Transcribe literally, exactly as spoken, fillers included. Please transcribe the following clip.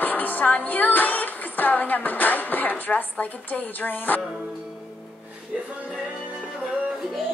Each time you leave, 'cause darling, I'm a nightmare dressed like a daydream.